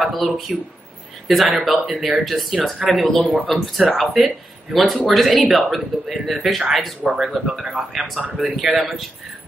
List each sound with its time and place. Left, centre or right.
0.0 s speech: centre
7.7 s a man's voice: centre
8.5 s speech: centre